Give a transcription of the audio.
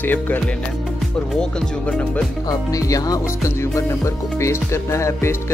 Save कर लेना है और वो कंज्यूमर नंबर आपने यहाँ उस कंज्यूमर नंबर को पेस्ट करना है। पेस्ट।